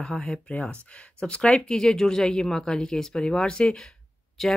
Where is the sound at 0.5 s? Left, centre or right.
Left.